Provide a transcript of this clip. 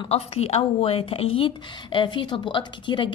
أصلي أو تقليد. في تطبيقات كتيرة.